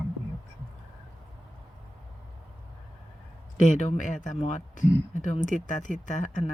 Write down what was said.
Det de äter mat. De tittar, tittar.